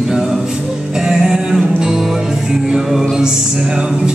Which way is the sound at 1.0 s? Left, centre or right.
Centre.